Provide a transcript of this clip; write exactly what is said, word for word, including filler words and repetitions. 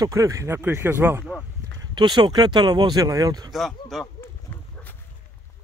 Krvi, neko ih je zvao. Da. Tu se okretala vozila, jel? Da, da.